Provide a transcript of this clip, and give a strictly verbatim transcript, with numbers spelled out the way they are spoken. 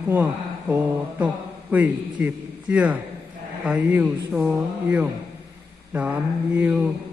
赶孤独过节者，皆有所养。南有。